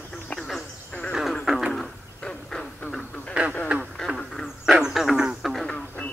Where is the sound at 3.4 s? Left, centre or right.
Centre.